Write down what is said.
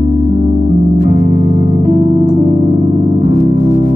(no speech)